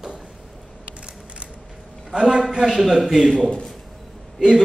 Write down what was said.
I like passionate people, even